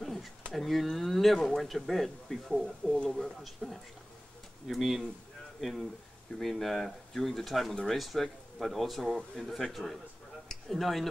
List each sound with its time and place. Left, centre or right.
0.0 s a sound: centre
0.5 s speech: centre
3.1 s speech: centre